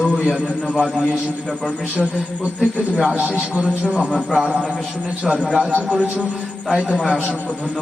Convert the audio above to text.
ধন্যবাদ ইয়েশু পিতা পরমেশ্বর, প্রত্যেককে তুমি আশিস করেছো, আমার প্রার্থনাকে শুনেছো আর গ্রাহ্য করেছো, তাই তোমায় অসংখ্য ধন্যবাদ।